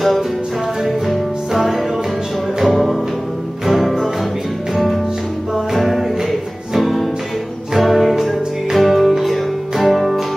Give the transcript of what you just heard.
จับใจ สายลมโชยอ่อนพัดตามฉันไป ส่งถึงใจเธอที เยี่ยม